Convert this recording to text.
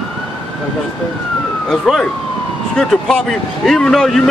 That's right. Scripture popping, even though you